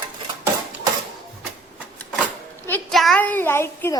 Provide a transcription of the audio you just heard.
ഈ channel like.